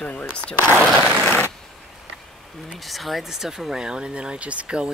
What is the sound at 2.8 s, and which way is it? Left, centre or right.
Speech, centre.